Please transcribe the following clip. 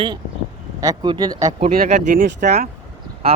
1 কোটি টাকার জিনিসটা।